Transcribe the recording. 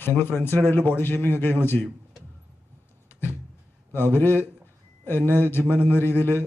ഞങ്ങൾ ഫ്രണ്ട്സിനിടയിൽ body shaming ഒക്കെ ഞങ്ങൾ ചെയ്യും. അവര് എന്നെ ജിമ്മൻ എന്ന രീതിയിൽ.